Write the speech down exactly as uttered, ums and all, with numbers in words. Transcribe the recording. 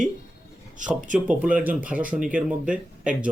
সবচেয়ে পপুলার একজন ভাষা সৈনিকের মধ্যে একজন।